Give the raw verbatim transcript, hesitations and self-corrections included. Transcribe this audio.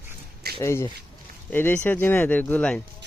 এই যে এই হচ্ছে জুনায়েদের গুলাইন।